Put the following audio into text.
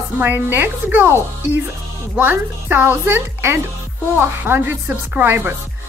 My next goal is 1,400 subscribers.